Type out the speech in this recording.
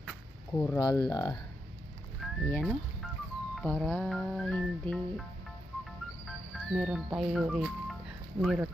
Corolla. Ayan o. Para hindi meron tayo.